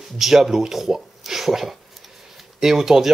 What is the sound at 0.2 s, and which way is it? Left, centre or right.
Speech, centre.